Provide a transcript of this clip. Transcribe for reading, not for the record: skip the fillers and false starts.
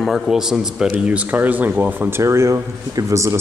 Mark Wilson's Better Used Cars in Guelph, Ontario. You can visit us.